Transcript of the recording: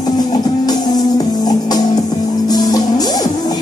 (no speech)